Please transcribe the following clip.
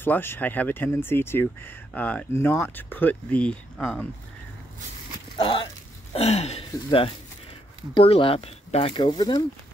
Flush, I have a tendency to not put the burlap back over them.